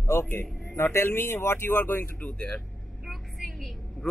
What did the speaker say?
Okay. Now tell me what you are going to do there. Group singing.